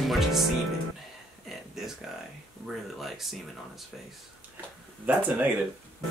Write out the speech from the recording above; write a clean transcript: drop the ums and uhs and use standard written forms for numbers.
Too much semen, and this guy really likes semen on his face. That's a negative.